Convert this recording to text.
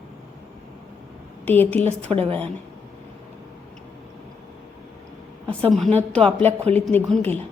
ते येतीलच थोड्या वेळाने. असं म्हणत तो आपल्या खोलीत निघून गेला.